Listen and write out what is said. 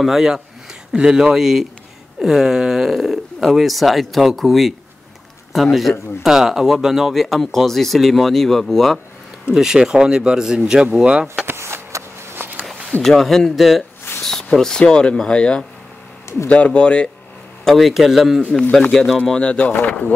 هەیە لە لای ئەوەی سەعید تاکووی ئەوە بە ناوی ئەم قازی سلیمانی وە بووە، لە شێخانی بەرزنجە بووە. جا هەندە پرسیارم هەیە دەربارەی ئەوەی کە لەم بەلگەنامانەدا هاتووە.